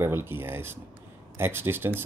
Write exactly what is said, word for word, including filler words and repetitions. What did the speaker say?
Travel किया है इसने, एक्स डिस्टेंस।